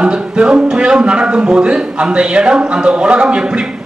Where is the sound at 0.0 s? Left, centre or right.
Centre.